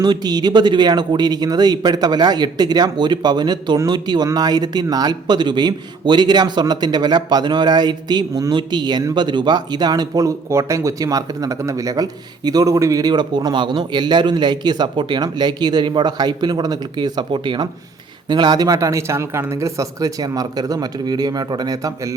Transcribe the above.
320 രൂപയാണ് കൂടിയിരിക്കുന്നത്. ഇപ്പോഴത്തെ വില 8 ഗ്രാം ഒരു പവന് 91,040 രൂപയും 1 ഗ്രാം സ്വർണത്തിന്റെ വില 11,380 രൂപ. ഇതാണ് ഇപ്പോൾ കോട്ടയം കൊച്ചി മാർക്കറ്റിൽ നടക്കുന്ന വിലകൾ. ഇതോടുകൂടി വീഡിയോ ഇവിടെ പൂർണ്ണമാകുന്നു. എല്ലാവരും ഒന്ന് ലൈക്ക് ചെയ്ത് സപ്പോർട്ട് ചെയ്യണം. ലൈക്ക് ചെയ്ത് കഴിയുമ്പോൾ അവിടെ ഹൈപ്പിലും കൂടെ ഒന്ന് ക്ലിക്ക് ചെയ്ത് സപ്പോർട്ട് ചെയ്യണം. നിങ്ങൾ ആദ്യമായിട്ടാണ് ഈ ചാനൽ കാണുന്നതെങ്കിൽ സബ്സ്ക്രൈബ് ചെയ്യാൻ മറക്കരുത്. മറ്റൊരു വീഡിയോയുമായിട്ട് ഉടനെ എത്താം.